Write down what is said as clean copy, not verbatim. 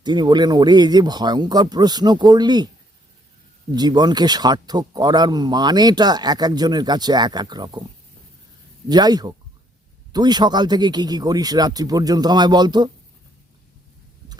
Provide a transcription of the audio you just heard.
তিনি বললেন, ওরে এই যে ভয়ঙ্কর প্রশ্ন করলি, জীবনকে সার্থক করার মানেটা এক একজনের কাছে এক এক রকম। যাই হোক, তুই সকাল থেকে কি কি করিস রাত্রি পর্যন্ত আমায় বলতো।